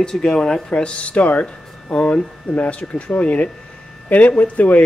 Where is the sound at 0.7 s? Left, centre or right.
Left.